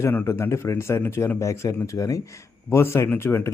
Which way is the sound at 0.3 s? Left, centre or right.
Left.